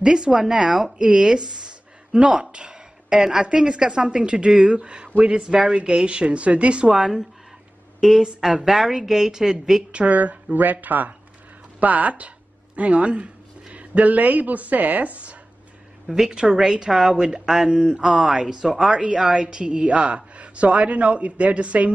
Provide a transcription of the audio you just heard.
This one now is not, and I think it's got something to do with its variegation. So this one is a variegated Victor Reiter, but hang on, the label says Victor Reiter with an I, so R-E-I-T-E-R. So I don't know if they're the same.